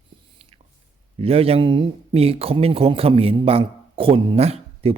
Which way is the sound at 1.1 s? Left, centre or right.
Right.